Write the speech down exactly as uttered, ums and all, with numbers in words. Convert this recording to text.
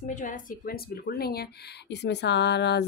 इसमें जो है ना सीक्वेंस बिल्कुल नहीं है, इसमें सारा।